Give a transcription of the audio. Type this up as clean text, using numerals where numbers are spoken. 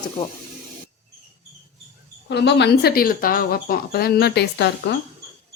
வச்சுக்குவோம். குழம்பா மண் சட்டியில் வைப்போம், அப்போ தான் இன்னும் டேஸ்ட்டாக இருக்கும்.